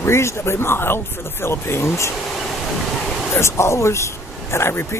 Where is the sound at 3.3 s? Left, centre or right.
Left.